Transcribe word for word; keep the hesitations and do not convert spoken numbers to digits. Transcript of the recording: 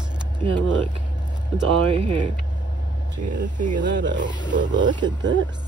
Yeah, look. It's all right here. You gotta figure that out. But look at this.